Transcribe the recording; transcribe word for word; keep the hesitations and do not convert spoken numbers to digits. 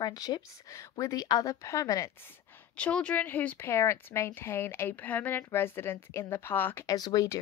Friendships with the other permanents, children whose parents maintain a permanent residence in the park as we do.